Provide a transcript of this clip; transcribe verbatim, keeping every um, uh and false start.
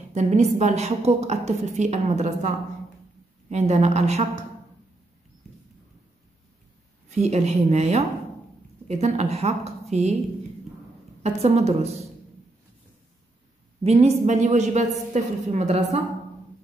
إذن بالنسبة لحقوق الطفل في المدرسة عندنا الحق في الحماية، إذن الحق في التمدرس. بالنسبة لواجبات الطفل في المدرسة.